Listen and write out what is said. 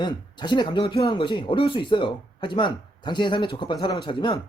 자신의 감정을 표현하는 것이 어려울 수 있어요. 하지만 당신의 삶에 적합한 사람을 찾으면